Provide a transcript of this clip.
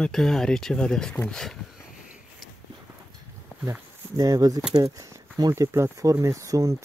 Că are ceva de ascuns. Da, de-aia vă zic că multe platforme sunt.